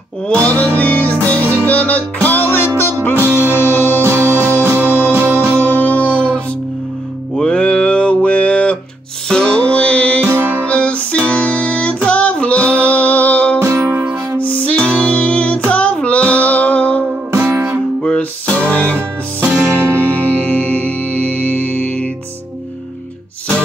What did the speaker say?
One of these days you're gonna call it the blues. Well, we're sowing the seeds of love, seeds of love. We're sowing the seeds.